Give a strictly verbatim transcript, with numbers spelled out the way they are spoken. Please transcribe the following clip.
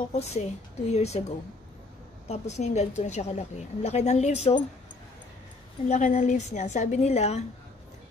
Focus eh, two years ago. Tapos ngayon ganito na siya kalaki. Ang laki ng leaves, oh. Ang laki ng leaves niya. Sabi nila,